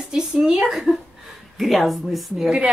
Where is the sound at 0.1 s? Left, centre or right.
Centre.